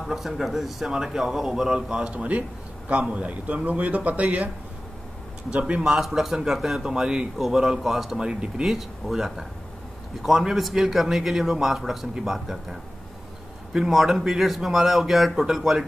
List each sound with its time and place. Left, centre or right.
0.0 s a man's voice: centre; by 4.5 s right
5.5 s a man's voice: right
5.9 s a man's voice: centre
13.7 s a man's voice: centre